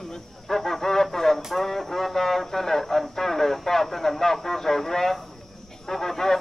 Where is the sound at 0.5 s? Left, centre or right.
Centre.